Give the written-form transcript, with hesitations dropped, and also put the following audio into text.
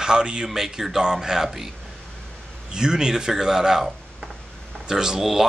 How do you make your dom happy? You need to figure that out. There's a lot.